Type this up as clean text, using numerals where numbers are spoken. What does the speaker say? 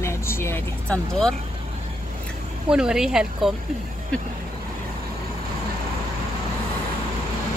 هاد الجهة هادي حتى ندور ونوريها لكم.